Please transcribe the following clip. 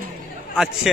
अच्छा।